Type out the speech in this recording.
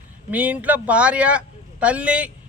మీ ఇంట్లో భార్య, తల్లి,